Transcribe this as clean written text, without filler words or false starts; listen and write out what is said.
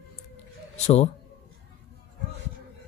So.